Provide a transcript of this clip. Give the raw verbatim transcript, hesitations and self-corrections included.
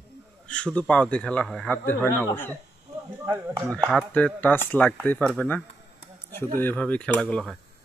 শুধু পাও দিয়ে খেলা হয়, হাত দিয়ে হয় না অবশ্য, মানে হাতে টাচ লাগতেই পারবে না, শুধু এভাবেই খেলাগুলো হয়।